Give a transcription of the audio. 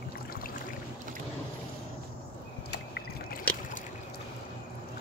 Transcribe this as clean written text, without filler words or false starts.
(no speech)